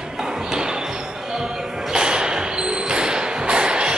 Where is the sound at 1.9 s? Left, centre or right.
Right.